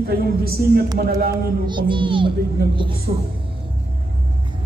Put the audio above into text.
Kayong gising at manalangin upang hindi madaig ng tukso.